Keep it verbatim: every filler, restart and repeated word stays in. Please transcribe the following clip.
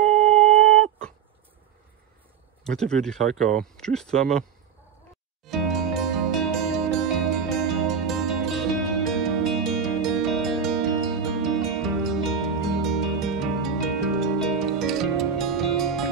Ja, dann würde ich auch gehen. Tschüss zusammen.